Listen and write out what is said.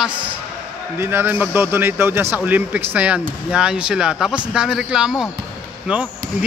Hindi na rin magdo-donate daw dyan sa Olympics na yan. Yan yun sila. Tapos ang dami reklamo, no? Hindi.